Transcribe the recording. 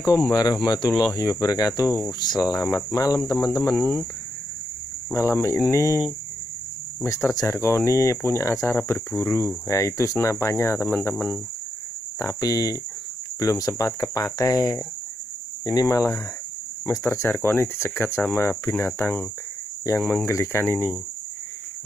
Assalamualaikum warahmatullahi wabarakatuh. Selamat malam teman-teman. Malam ini Mr. Jarkoni punya acara berburu. Ya itu senapannya teman-teman. Tapi belum sempat kepakai. Ini malah Mr. Jarkoni dicegat sama binatang yang menggelikan ini.